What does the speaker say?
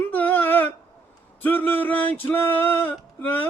Türlü renklere.